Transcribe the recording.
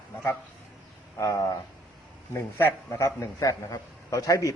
นะครับ1Z นะครับ 1Z นะครับ เราใช้บีบ